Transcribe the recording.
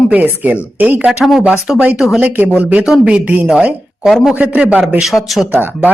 Pay scale. এই কাঠামো বাস্তবায়িত হলে কেবল বেতন বৃদ্ধি নয়, কর্মক্ষেত্রে বাড়বে স্বচ্ছতা।